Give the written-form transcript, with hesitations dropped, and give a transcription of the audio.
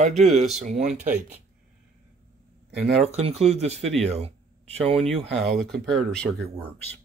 I do this in one take, and that'll conclude this video showing you how the comparator circuit works.